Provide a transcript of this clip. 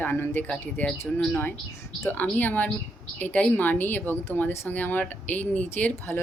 আনন্দে কাটিয়ে দেওয়ার জন্য নয়। তো আমি আমার এটাই মানি এবং তোমাদের সঙ্গে আমার এই নিজের ভালো।